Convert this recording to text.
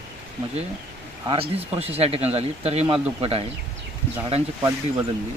म्हणजे अर्धीच प्रोसेस या ठिकाणी झाली तरी माल दुप्पट आहे. झाडांची क्वालिटी बदलली.